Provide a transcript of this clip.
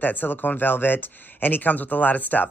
That silicone velvet, and he comes with a lot of stuff.